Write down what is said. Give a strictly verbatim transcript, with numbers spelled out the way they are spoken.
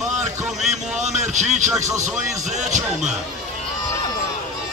Markom i Muamer Čičak sa svojim zečom.